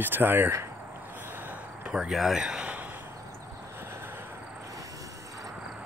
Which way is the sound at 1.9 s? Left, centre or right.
Centre.